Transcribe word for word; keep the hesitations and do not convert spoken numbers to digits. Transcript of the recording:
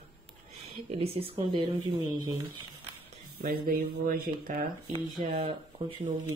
Eles se esconderam de mim, gente. Mas daí eu vou ajeitar e já continuo o vídeo.